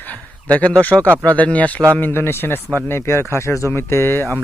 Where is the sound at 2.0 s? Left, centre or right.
Left.